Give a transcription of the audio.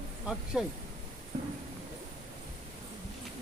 Akshay.